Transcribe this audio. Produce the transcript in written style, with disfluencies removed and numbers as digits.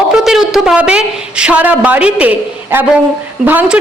অপ্রতিরোধ্যভাবে সারা বাড়িতে এবং ভাঙচুর।